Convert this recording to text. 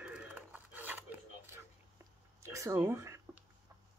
So.